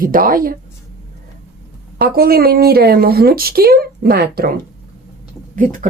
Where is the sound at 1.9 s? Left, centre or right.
Right.